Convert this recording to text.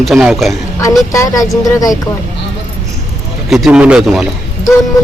तुमचं नाव काय? अनिता राजेंद्र गायकवाड. किती मुलं आहे तुम्हाला? दोन मुलं.